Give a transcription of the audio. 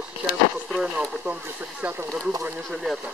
Сейчас построенного потом в 1910 году бронежилета.